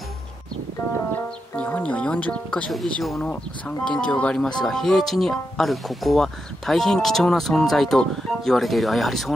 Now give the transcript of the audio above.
日本には40カ所以上の三間橋がありますが、平地にあるここは大変貴重な存在と言われている。あ、やはりそう。